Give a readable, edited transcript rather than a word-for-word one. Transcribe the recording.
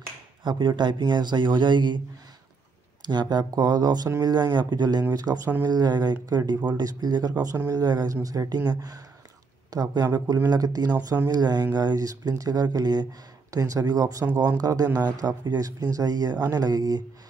आपकी जो टाइपिंग है सही हो जाएगी। यहाँ पे आपको और दो ऑप्शन मिल जाएंगे, आपकी जो लैंग्वेज का ऑप्शन मिल जाएगा, एक default spell checker का ऑप्शन मिल जाएगा, इसमें सेटिंग है। तो आपको यहाँ पे कुल मिला के 3 ऑप्शन मिल जाएंगे इस स्पेलिंग चेकर के लिए। तो इन सभी को ऑप्शन को ऑन कर देना है, तो आपकी जो स्पेलिंग सही है आने लगेगी।